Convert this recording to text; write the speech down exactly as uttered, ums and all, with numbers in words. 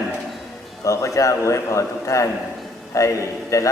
ขอพระเจ้าอวยพรทุกท่านให้ได้รับ